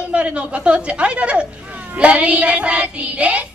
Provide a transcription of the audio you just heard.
生まれのご当地アイドルラビーナサーティです。